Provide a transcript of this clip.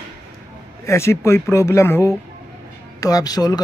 ऐसी कोई प्रॉब्लम हो तो आप सोल्व।